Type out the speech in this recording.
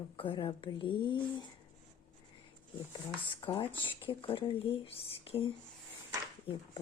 Кораблі, і про скачки королівські, і